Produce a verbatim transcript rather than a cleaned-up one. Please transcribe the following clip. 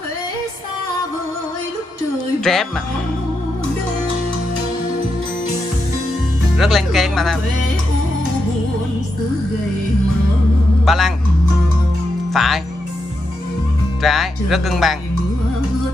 Trép mà rất lên keng mà thôi. Ba lăng phải trái rất cân bằng.